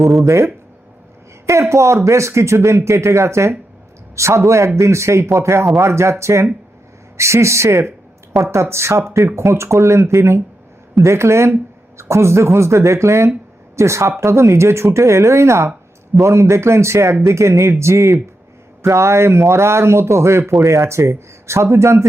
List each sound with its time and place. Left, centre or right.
0.0 s speech: centre
0.3 s speech: right
1.7 s speech: right